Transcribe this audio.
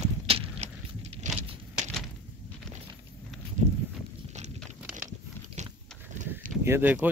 ये देखो।